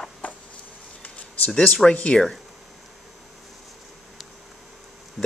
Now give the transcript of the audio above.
So this right here,